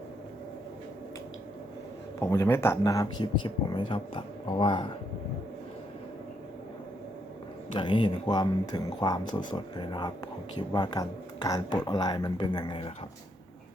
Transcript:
ผมจะไม่ตัดนะครับ คลิปผมไม่ชอบตัด เพราะว่า อยากให้เห็นความถึงความสดๆเลยนะครับ ของคลิปว่าการปลดออนไลน์มันเป็นยังไงนะครับ